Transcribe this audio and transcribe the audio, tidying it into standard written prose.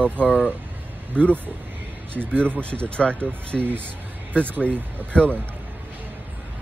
Of her beautiful. She's beautiful, she's attractive, she's physically appealing.